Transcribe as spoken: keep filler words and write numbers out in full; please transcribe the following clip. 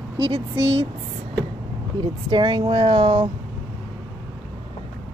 Heated seats, heated steering wheel.